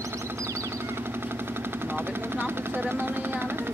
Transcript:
No, aby možná tu ceremonii, já nevím.